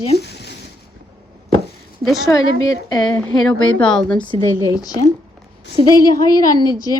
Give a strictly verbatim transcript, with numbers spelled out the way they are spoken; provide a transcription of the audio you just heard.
Bir de şöyle bir e, Hello Baby aldım Sidelia için. Sidelia, hayır anneciğim.